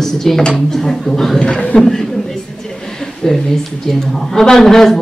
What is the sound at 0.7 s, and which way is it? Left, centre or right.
Speech, centre.